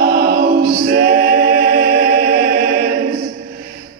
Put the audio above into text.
Sauces.